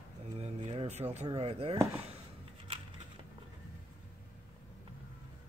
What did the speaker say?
And then the air filter right there.